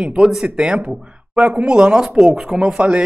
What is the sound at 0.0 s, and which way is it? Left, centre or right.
Speech, right.